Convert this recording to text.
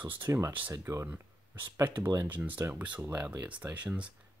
Whistles too much," said Gordon. "Respectable engines don't whistle loudly at stations.